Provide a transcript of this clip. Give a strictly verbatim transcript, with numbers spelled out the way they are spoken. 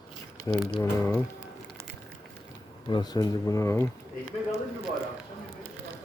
Sen de onu al. Al sen de bunu al. Ekmek alayım mı bari akşam yemeği?